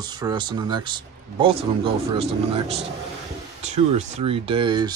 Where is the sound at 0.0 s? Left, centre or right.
Centre.